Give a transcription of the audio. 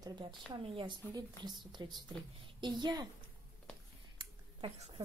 Ребята, с вами я, Снегирь 333. И я, так сказать,